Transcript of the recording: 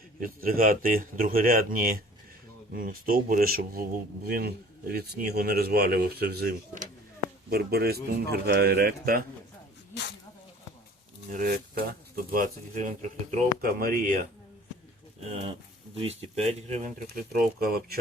Відстригати другорядні стовбури, щоб він від снігу не розвалювався взимку. Барбарис Тунберга Еректа. Еректа 120 гривень трьохлітровка. Марія 205 гривень трьохлітровка. Лапча.